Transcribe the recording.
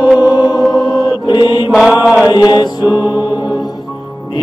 Terima Yesus.